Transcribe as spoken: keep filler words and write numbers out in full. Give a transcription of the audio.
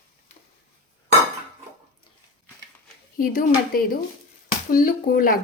ಇದು ಮತ್ತು ಇದು ಫುಲ್ಲು ಕೂಲ್.